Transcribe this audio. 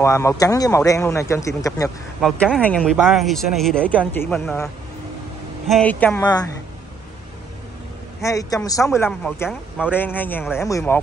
Màu trắng với màu đen luôn nè cho anh chị mình cập nhật. Màu trắng 2013 thì xe này thì để cho anh chị mình 265 màu trắng, màu đen 2011.